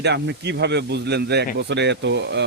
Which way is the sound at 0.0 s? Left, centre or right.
Right.